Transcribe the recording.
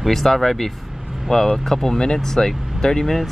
We stopped right before, well, a couple minutes, like 30 minutes.